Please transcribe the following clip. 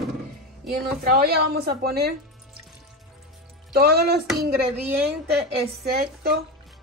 Y en nuestra olla vamos a poner todos los ingredientes excepto